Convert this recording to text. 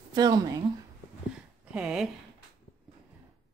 Filming. Okay.